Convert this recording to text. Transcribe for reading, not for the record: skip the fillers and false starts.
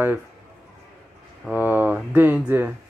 Денди.